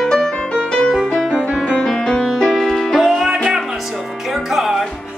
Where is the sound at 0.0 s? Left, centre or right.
Centre.